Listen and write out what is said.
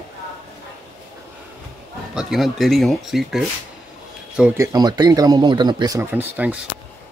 பார்த்தீங்கன்னா தெரியும் சீட்டு. So okay, நம்ம ட்ரெயின் கிளம்பும்போது உங்கள்கிட்ட நான் பேசுகிறேன் ஃப்ரெண்ட்ஸ். Thanks.